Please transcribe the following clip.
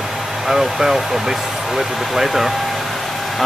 I will tell for this a little bit later.